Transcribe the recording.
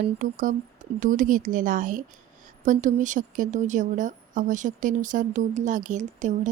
1-2 cup दूध घेतलेलं आहे, पण तुम्ही शक्यतो जेवढं आवश्यकतेनुसार दूध लागेल तेवढं.